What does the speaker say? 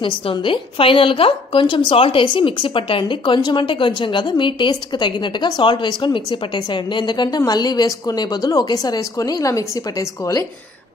ఇస్తుంది. ఫైనల్ గా కొంచెం సాల్ట్ వేసి మిక్సీ పట్టండి. కొంచెం అంటే కొంచెం కాదు, మీ టేస్ట్ కి తగినట్టుగా సాల్ట్ వేసుకొని మిక్సీ పట్టేసేయండి. ఎందుకంటే మళ్ళీ వేసుకునే బదులు ఒకేసారి వేసుకొని ఇలా మిక్సీ పట్టేసుకోవాలి.